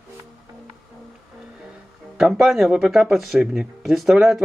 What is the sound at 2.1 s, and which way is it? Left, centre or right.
Speech, centre.